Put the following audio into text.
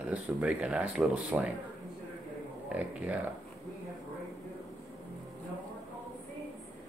This would make a nice little sling. Heck yeah.